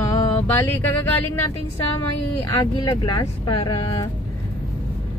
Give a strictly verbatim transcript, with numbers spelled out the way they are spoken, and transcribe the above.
Uh, bali, kagagaling natin sa may Aguila Glass para.